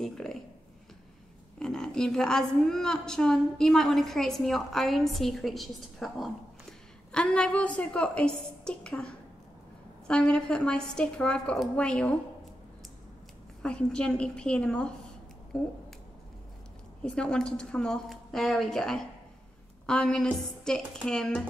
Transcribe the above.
Glue. And you can put as much on. You might want to create some of your own sea creatures to put on. And I've also got a sticker. So I'm going to put my sticker. I've got a whale. If I can gently peel him off. Oh, he's not wanting to come off. There we go. I'm going to stick him.